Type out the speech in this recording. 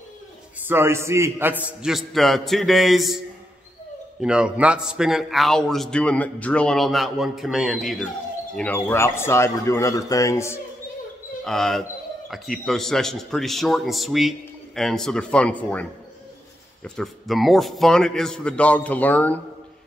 So you see, that's just 2 days, you know, not spending hours drilling on that one command either. You know, we're outside, we're doing other things. I keep those sessions pretty short and sweet, and so they're fun for him. The more fun it is for the dog to learn,